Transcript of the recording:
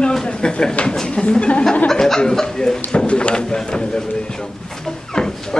Yeah, do one, but everybody.